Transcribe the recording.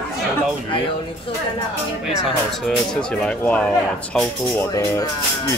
秋刀鱼非常好吃，吃起来哇，超乎我的预。